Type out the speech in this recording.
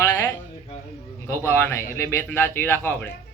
હે ઘઉં પાવાના, એટલે 2-3 દાડા ચીડી રાખવા આપણે.